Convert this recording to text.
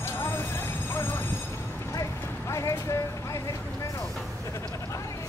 Hoi, hoi. Hey, wij heten Menno.